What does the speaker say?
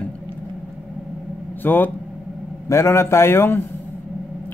So, meron na tayong